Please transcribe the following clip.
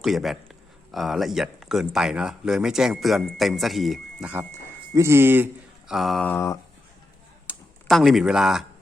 กลี่ยแบตละเอียดเกินไปนะเลยไม่แจ้งเตือนเต็มสักทีนะครับ วิธี ตั้ง limit เวลา